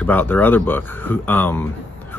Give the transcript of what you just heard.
About their other book, Who